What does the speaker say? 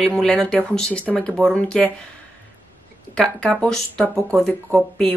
Μου λένε ότι έχουν σύστημα και μπορούν και κάπως το αποκωδικοποιούν.